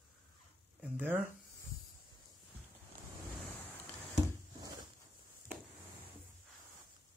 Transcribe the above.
In there.